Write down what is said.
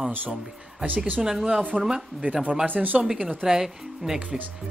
En zombie. Así que es una nueva forma de transformarse en zombie que nos trae Netflix.